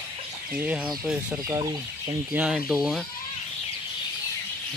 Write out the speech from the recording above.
ये यहाँ पे सरकारी टंकियाँ हैं, दो हैं।